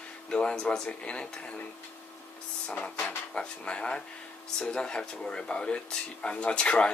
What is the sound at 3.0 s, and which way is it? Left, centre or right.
Speech, centre.